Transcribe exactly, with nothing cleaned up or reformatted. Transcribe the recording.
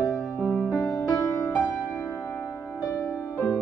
(no speech)